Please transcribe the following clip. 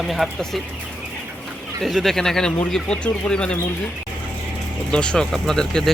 আমি হাঁটতেছি। এই যে দেখেন এখানে মুরগি, প্রচুর পরিমাণে মুরগি। দর্শক আপনাদেরকে।